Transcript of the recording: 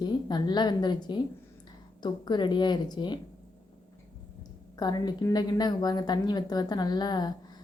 நல்லா வெந்துருச்சு. தொக்கு ரெடி ஆயிருச்சு. கரண்டி கிண்ட கிண்ட பாருங்கள், தண்ணி வற்ற வற்ற நல்லா.